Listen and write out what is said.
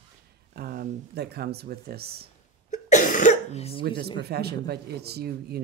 That comes with this profession, but it's you.